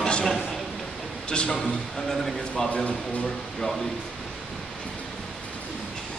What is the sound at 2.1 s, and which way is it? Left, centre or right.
Speech, centre.